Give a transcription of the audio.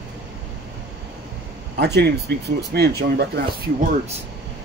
I can't even speak fluent Spanish. I only recognize a few words.